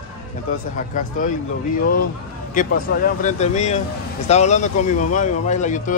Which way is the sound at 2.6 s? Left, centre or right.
Left.